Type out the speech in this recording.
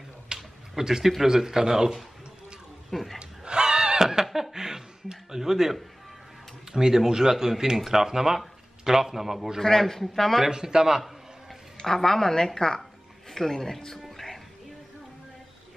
Hoćeš ti preuzeti kanal? Ne. Ljudi, mi idemo uživati u ovim finim krafnama. Krafnama, bože moj. Kremšnitama. Kremšnitama. A vama neka sline cure.